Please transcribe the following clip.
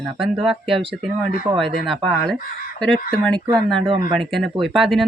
അപ്പോൾ എന്തോ അത്യാവശ്യത്തിന് വേണ്ടി പോയതായിരുന്നു. അപ്പോൾ ആൾ ഒരു 8 മണിക്ക് വന്നാണ്ട് 9 മണിക്ക് തന്നെ പോയി. 11.